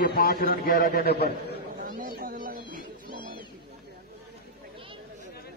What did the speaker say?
5 run 11 गेंदों पर।